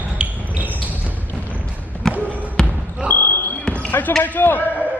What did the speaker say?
8초, 8초.